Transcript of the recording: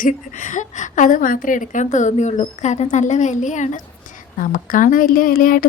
അത് മാത്രമേ എടുക്കാൻ തോന്നിയുള്ളൂ. കാരണം നല്ല വിലയാണ്. നമുക്കാണ് വലിയ വിലയായിട്ട്.